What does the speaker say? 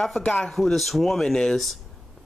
I forgot who this woman is.